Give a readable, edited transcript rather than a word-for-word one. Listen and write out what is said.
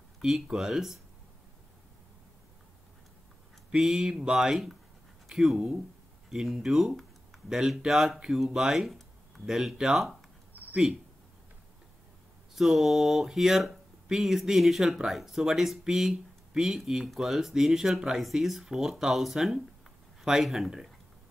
Equals P by Q into delta Q by delta P. So here P is the initial price. So what is P? P equals the initial price is 4500.